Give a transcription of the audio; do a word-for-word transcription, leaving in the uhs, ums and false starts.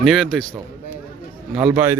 నీవెంత ఇస్తావు? నలభై ఐదు.